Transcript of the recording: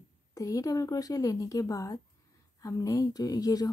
3 double crochet लेने के बाद हमने जो